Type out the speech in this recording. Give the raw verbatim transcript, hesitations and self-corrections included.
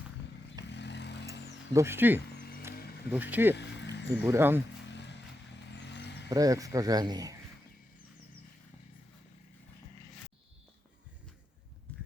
Дощі. Дощі і бурян пре як скажений.